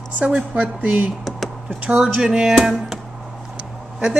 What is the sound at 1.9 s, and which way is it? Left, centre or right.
Speech, centre.